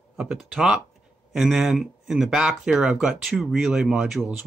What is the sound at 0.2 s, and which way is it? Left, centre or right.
Speech, centre.